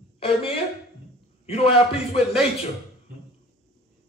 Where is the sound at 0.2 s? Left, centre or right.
Left.